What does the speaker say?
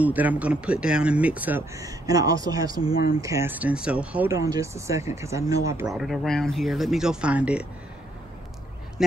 That I'm going to put down and mix up. And I also have some worm casting. So hold on just a second because I know I brought it around here. Let me go find it. Now,